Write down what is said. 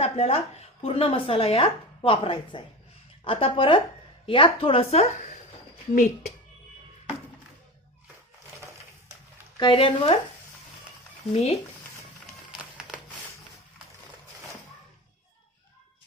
आपल्याला पूर्ण मसाला यात वापरायचा आहे. आता परत यात थोडंसं मीठ, कैऱ्यांवर मीठ.